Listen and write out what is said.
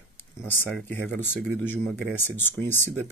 Uma saga que revela os segredos de uma Grécia desconhecida.